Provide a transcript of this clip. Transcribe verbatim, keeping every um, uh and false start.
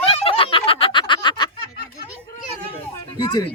কি চেরি?